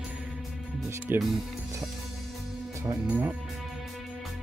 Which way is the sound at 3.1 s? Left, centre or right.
Right.